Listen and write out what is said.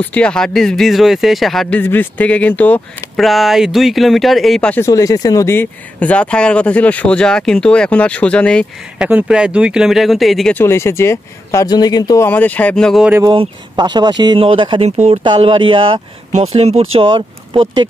Kushtia Hardinge bridge রয়েছে, সে Hardinge bridge থেকে কিন্তু প্রায় 2 কিলোমিটার এই পাশে চলে এসেছে নদী। যা থাকার কথা ছিল সোজা, কিন্তু এখন আর সোজা নেই, এখন প্রায় 2 কিলোমিটার কিন্তু এদিকে চলে এসেছে। তার জন্য কিন্তু আমাদের সাহেবনগর এবং পাশাপাশি নওদা খাদিমপুর, তালবাড়িয়া, মসলিমপুর চর প্রত্যেক।